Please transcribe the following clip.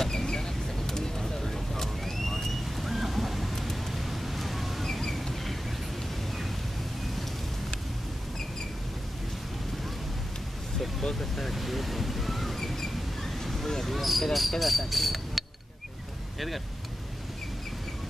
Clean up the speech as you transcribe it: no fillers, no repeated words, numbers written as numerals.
Se puede estar aquí. Muy arriba. Quédate aquí. Edgar.